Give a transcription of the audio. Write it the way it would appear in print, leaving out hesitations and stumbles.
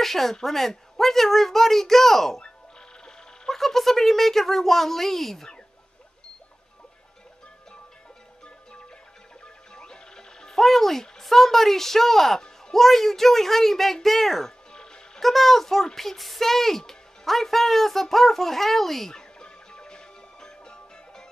Remain, where did everybody go? What could possibly make everyone leave? Finally, somebody show up! What are you doing hiding back there? Come out for Pete's sake! I found us a powerful alley!